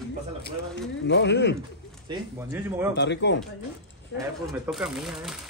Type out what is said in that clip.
Pasa la prueba, digo. No, sí. ¿Sí? Buenísimo, weón. Está rico. A ver, pues me toca a mí, a ver.